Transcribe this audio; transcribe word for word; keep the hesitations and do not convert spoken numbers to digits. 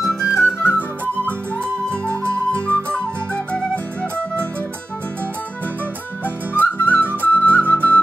(no speech)